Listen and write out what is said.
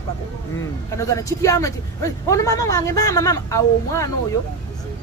Kanoza nekityamu nti ono maama wange, maama, maama. Awo omwana oyo.